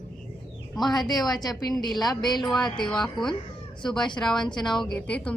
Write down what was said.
महादेवाच्या पिंडीला बेल वाहते वाकून, सुभाषरावांचे नाव घेते.